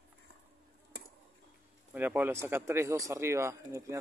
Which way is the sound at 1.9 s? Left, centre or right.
Centre.